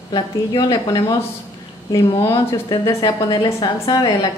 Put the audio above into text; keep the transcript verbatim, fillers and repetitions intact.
Platillo le ponemos limón, si usted desea ponerle salsa de la